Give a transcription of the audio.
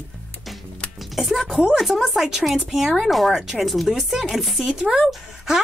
Isn't that cool? It's almost like transparent or translucent and see-through. Huh?